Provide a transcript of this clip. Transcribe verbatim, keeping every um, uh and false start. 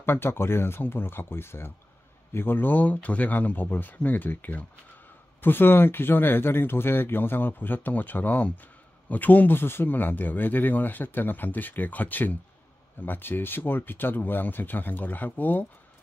반짝거리는 성분을 갖고 있어요. 이걸로 도색하는 법을 설명해 드릴게요. 붓은 기존의 웨더링 도색 영상을 보셨던 것처럼 좋은 붓을 쓰면 안 돼요. 웨더링을 하실 때는 반드시 거친, 마치 시골 빗자루 모양처럼 된 거를 하고.